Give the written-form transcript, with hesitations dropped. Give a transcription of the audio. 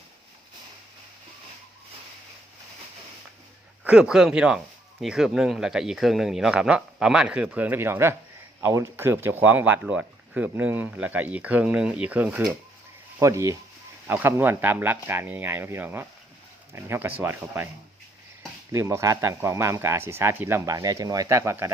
คืบเคิ่งพี่น้อง นี่คืบหนึ่งแล้วก็อีกเคิ่งหนึ่งนี่เนาะครับเนาะ ประมาณคืบเคิ่งเด้อพี่น้องเด้อ เอาคืบเจ้าของวัดโลด คืบหนึ่งแล้วก็อีกเคิ่งหนึ่ง อีกเคิ่งคืบ พอดี เอาคำนวณตามหลักการง่ายๆ เนาะพี่น้องเนาะ อันนี้เฮาก็สอดเข้าไป ลืมเอาขาตั้งกล้องมา มันก็อาจสิสาธิตลำบากแหน่จักหน่อย แต่ว่าก็ได